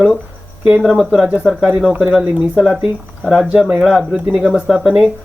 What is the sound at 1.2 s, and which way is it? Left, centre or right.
Speech, right.